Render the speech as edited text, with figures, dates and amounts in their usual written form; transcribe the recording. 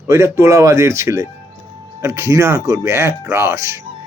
ওইটা তোলাবাজের ছেলে, আর ঘৃণা করবে এক রাশ।